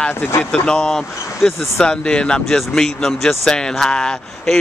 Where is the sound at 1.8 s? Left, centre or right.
Centre.